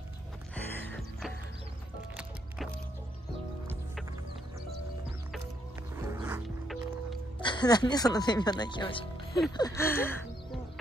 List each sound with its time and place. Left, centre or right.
0.7 s music: centre
5.9 s music: centre
7.3 s speech: centre
9.6 s music: centre